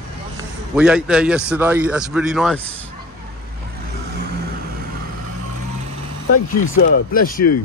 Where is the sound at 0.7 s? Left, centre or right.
Centre.